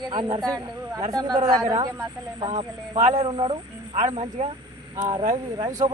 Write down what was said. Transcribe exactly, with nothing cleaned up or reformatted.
ఆ nursing nursing దొర దగ్గర ఆరోగ్యం అసలే మంచిగా లేదు. పాలేరు ఉన్నాడు. ఆడు మంచిగా ఆ రవి రవి.